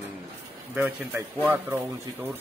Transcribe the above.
B84, un Cito.